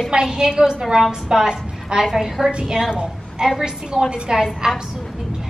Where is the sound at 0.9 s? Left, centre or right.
Centre.